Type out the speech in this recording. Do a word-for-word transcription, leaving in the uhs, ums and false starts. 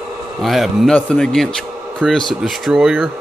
I have nothing against Chris at Destroyer.